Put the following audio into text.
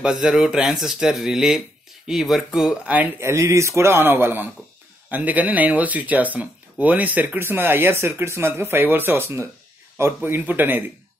బజరు, transistor, relay ఈ work and LEDs కూడా on అవ్వాలి మనకు. అందుకని 9 వోల్ట్స్ యూజ్ చేస్తున్నాం. Only circuits, IR circuits మాత్రం 5 వోల్ట్స్ వస్తుంది అవుట్పుట్ ఇన్పుట్ అనేది.